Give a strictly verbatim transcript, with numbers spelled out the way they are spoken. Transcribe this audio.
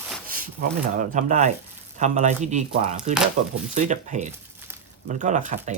เพราะไม่สามารถทำได้ทำอะไรที่ดีกว่า คือถ้าเกิดผมซื้อจากเพจ มันก็ราคาเต็ม